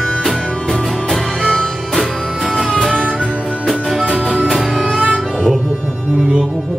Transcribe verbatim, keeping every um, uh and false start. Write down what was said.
Oh,